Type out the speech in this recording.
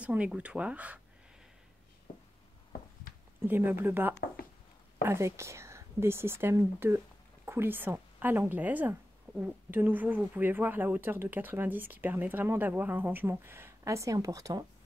Son égouttoir, les meubles bas avec des systèmes de coulissants à l'anglaise, où de nouveau vous pouvez voir la hauteur de 90 qui permet vraiment d'avoir un rangement assez important.